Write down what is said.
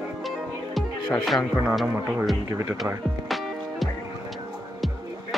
ஷஷாங்க்கும் நானும் மட்டும் will give it a try.